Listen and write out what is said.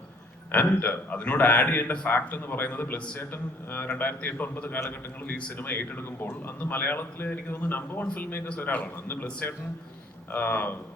And അതിനോട് add ചെയ്യേണ്ട fact എന്ന് പറയുന്നത്, ബ്ലെസ് ചേട്ടൻ 2008-9 കാലഘട്ടങ്ങളിൽ ഈ സിനിമ ഏറ്റെടുക്കുമ്പോൾ അന്ന് മലയാളത്തിലെ എനിക്ക് തോന്നുന്നു number 1 film makers ഒരാളാണ്. അന്ന് ബ്ലെസ് ചേട്ടൻ.